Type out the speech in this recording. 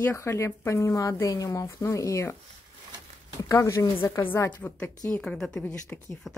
Ехали помимо адениумов. Ну и как же не заказать вот такие, когда ты видишь такие фотографии.